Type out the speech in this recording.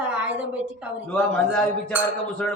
ఆయుధం పెట్టి కవరి. నువ్వు ఆ మందు తాగిపించే వరకు ముసలి.